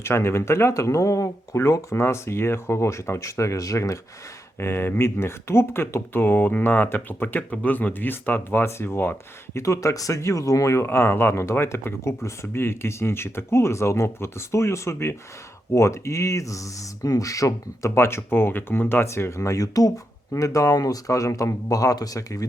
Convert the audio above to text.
Звичайний вентилятор, але кульок в нас є хороший, там 4 жирних мідних трубки, тобто на теплопакет приблизно 220 Вт. І тут так сидів, думаю, а, ладно, давайте перекуплю собі якийсь інший кулер, заодно протестую собі. От, і ну, що та бачу по рекомендаціях на YouTube недавно, скажімо, там багато всяких.